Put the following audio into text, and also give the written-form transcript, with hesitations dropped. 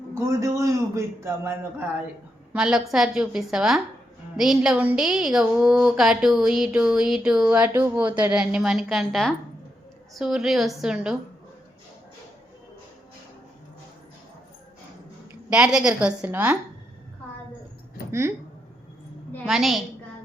కూతురు చూపిస్తా మనకాయ. మళ్ళీ ఒకసారి చూపిస్తావా? దీంట్లో ఉండి ఇక ఊక అటు ఇటు ఇటు అటు పోతాడండి మణికంఠ. సూర్య వస్తుండు. డాడీ దగ్గరికి వస్తున్నావా? కాదు. ఉమ్? మణి.